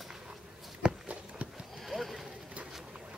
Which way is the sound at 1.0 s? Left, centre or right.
Right.